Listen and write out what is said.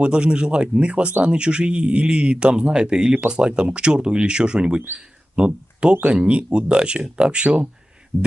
Вы должны желать ни хвоста, ни чешуи, или там, знаете, или послать там к черту, или еще что-нибудь. Но только не удачи. Так що.